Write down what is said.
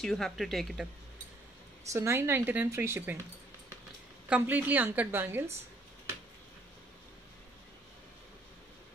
You have to take it up. So 999 free shipping. Completely uncut bangles.